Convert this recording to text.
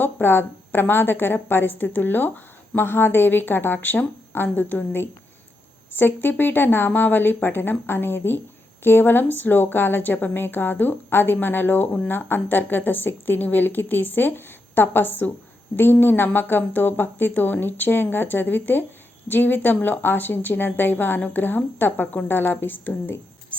ప్రమాదకర పరిస్థితుల్లో మహాదేవి కటాక్షం అందుతుంది. శక్తిపీఠ నామావళి పఠనం అనేది కేవలం శ్లోకాల జపమే కాదు, అది మనలో ఉన్న అంతర్గత శక్తిని వెలికితీసే తపస్సు. దీన్ని నమ్మకంతో, భక్తితో నిశ్చయంగా చదివితే జీవితంలో ఆశించిన దైవ అనుగ్రహం తప్పకుండా లభిస్తుంది.